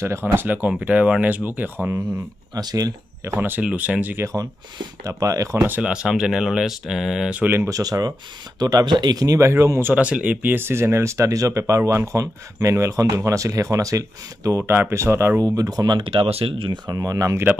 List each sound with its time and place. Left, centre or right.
0.0 s speech: right
2.5 s speech: right
3.3 s speech: right
4.2 s speech: right
5.8 s speech: centre
7.3 s speech: right
7.7 s speech: right
8.5 s speech: right
9.9 s speech: centre; by 14.6 s right
14.6 s speech: right
15.5 s speech: right
16.9 s speech: right